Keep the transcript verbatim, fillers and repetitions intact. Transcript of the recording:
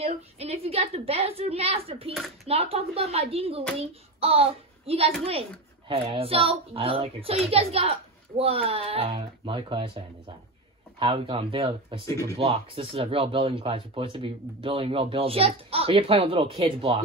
And if you got the best or masterpiece, not talk about my dingling, uh, you guys win. Hey, I have so a, I like a so you guys got what? Uh, my question is like, how we gonna build with super blocks? This is a real building class. We're supposed to be building real buildings. Shut up. But you're playing with little kids' blocks.